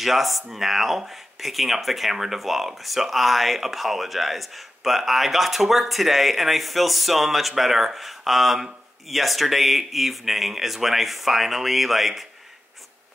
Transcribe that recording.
Just now picking up the camera to vlog, so I apologize. But I got to work today and I feel so much better. Yesterday evening is when I finally like